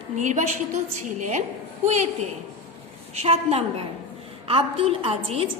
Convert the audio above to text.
নির্বাসিত ছিলেন কুয়েতে। 7 নাম্বার, আব্দুল আজিজ।